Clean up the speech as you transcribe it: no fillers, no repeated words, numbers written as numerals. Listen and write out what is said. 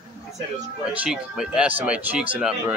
My ass and my cheeks are not burning.